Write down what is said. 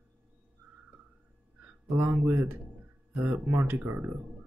along with Monte Carlo.